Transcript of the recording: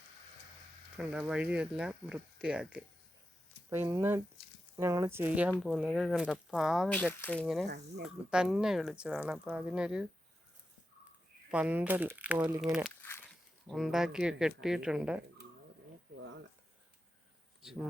കണ്ടോ, വഴിയെല്ലാം വൃത്തിയാക്കി. അപ്പോൾ ഇന്ന് ഞങ്ങൾ ചെയ്യാൻ പോകുന്നത് കണ്ടോ, പാവലൊക്കെ ഇങ്ങനെ തന്നെ കിളിച്ചതാണ്. അപ്പോൾ അതിനൊരു പന്തൽ പോലിങ്ങനെ ഉണ്ടാക്കി കെട്ടിയിട്ടുണ്ട്.